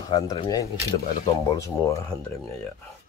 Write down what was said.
Handremnya ini sudah ada tombol semua handremnya ya.